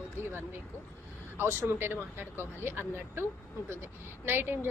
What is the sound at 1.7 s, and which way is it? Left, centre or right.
Speech, right.